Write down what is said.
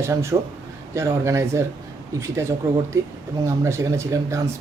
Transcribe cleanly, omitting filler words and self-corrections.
Fashion show, যার organiser Dipsita Chakraborty, এবং আমরা সেখানে ছিলাম ডান্স।